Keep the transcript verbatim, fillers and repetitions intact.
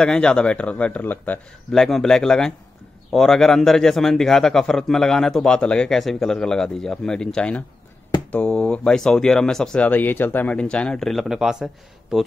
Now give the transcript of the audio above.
लगाएं, ज़्यादा better better लगता है। ब्लैक में ब्लैक लगाएं, और अगर अंदर जैसा मैंने दिखाया था कफरत में लगाना है तो बात अलग है, कैसे भी कलर का लगा दीजिए आप। मेड इन चाइना, तो भाई सऊदी अरब में सबसे ज़्यादा ये चलता है made in China. Drill अपने पास है तो।